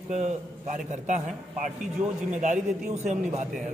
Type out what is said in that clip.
कार्यकर्ता हैं, पार्टी जो जिम्मेदारी देती है उसे हम निभाते हैं।